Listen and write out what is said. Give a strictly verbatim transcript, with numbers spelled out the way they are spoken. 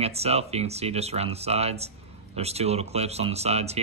Itself, you can see just around the sides, there's two little clips on the sides here.